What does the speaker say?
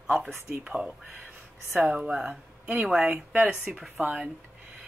Office Depot. So anyway, that is super fun.